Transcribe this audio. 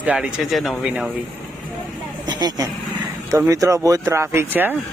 ગાડી છે નવી નવી. તો મિત્રો, બહુ જ ટ્રાફિક છે.